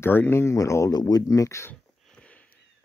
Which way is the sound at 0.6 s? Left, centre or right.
Left.